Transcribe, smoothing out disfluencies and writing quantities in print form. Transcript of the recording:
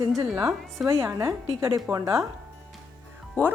செஞ்சிடலாம் சுவையான டீ கடை போண்டா. ஒரு